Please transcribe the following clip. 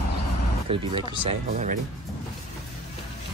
Could it be Le Creuset? Hold on, ready?